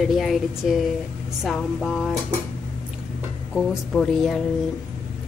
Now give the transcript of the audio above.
Ready ஆயிடுச்சு. சாம்பார், கோஸ் பொரியல்.